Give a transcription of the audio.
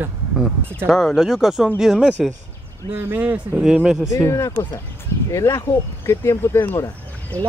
Claro, la yuca son 10 meses. 9 meses. 10 meses, sí. Dime una cosa, ¿el ajo qué tiempo te demora? El